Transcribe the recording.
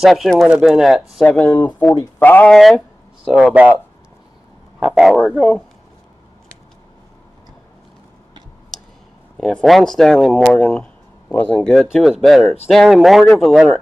Reception would have been at 7:45, so about half hour ago. If one Stanley Morgan wasn't good, two is better. Stanley Morgan for the letter